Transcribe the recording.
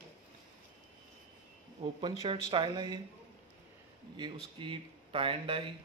Open shirt style है ये उसकी tie and die.